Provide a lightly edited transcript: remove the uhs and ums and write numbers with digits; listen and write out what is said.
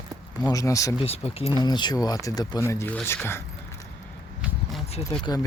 Можна собі спокійно ночувати до понеділочка. Оце така.